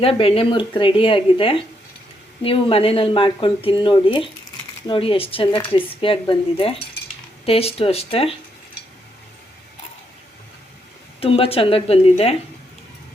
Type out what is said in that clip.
ಈಗ ಬೆಣ್ಣೆ ಮುರುಕು ರೆಡಿಯಾಗಿದೆ. ನೀವು ಮನೆಯಲ್ಲಿ ಮಾಡ್ಕೊಂಡು ತಿಂದು ನೋಡಿ. ನೋಡಿ, ಎಷ್ಟು ಚೆಂದ ಕ್ರಿಸ್ಪಿಯಾಗಿ ಬಂದಿದೆ. ಟೇಸ್ಟು ಅಷ್ಟೇ ತುಂಬ ಚೆಂದಾಗಿ ಬಂದಿದೆ.